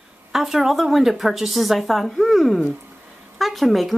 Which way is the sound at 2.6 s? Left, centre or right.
Right.